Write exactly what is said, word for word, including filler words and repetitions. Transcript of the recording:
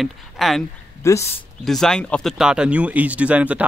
And this design of the Tata, new age design of the Tata.